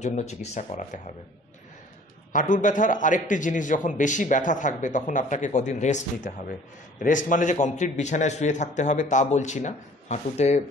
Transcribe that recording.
জন্য চিকিৎসা করাতে হবে। হাঁটুর ব্যথার আরেকটি জিনিস, যখন বেশি ব্যথা থাকবে তখন আপনাকে কদিন রেস্ট নিতে হবে। রেস্ট মানে যে কমপ্লিট বিছানায় শুয়ে থাকতে হবে তা বলছি না। হাঁটুতে